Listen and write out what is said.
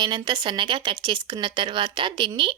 నేనంత సన్నగా కట్ చేసుకున్న తర్వాత దీన్ని